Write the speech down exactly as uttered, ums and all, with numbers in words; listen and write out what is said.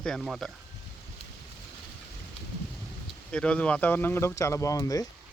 అనమాట. ఈరోజు వాతావరణం కూడా చాలా బాగుంది.